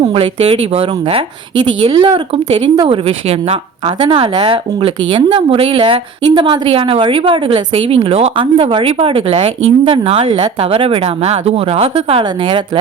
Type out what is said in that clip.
உங்களை தேடி வருங்க. இது எல்லாருக்கும் தெரிந்த ஒரு விஷயம்தான். அதனால உங்களுக்கு எந்த முறையில இந்த மாதிரியான வழிபாடுகளை செய்வீங்களோ அந்த வழிபாடுகளை இந்த நாள்ல தவற விடாம, அதுவும் ராகு கால நேரத்துல